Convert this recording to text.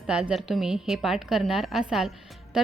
जर तुम्ही हे पाठ करणार असाल तर.